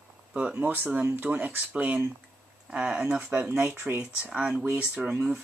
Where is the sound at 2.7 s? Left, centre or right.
Centre.